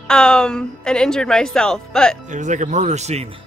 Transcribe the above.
And injured myself, but it was like a murder scene.